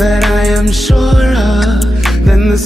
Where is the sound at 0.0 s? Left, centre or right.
Centre.